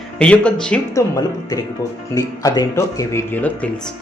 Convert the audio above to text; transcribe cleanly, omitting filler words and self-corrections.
మీ యొక్క జీవితం మలుపు తిరిగిపోతుంది. అదేంటో ఈ వీడియోలో తెలుసు.